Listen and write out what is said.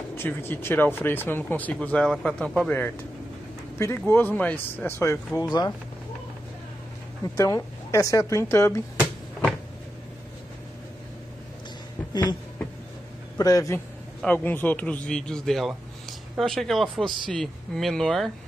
Tive que tirar o freio, senão não consigo usar ela com a tampa aberta. Perigoso, mas é só eu que vou usar. Então, essa é a Twin Tub. E breve alguns outros vídeos dela. Eu achei que ela fosse menor.